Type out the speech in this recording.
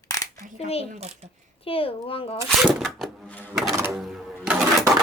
다시 바꾸는 거 없어. 2, 1, go.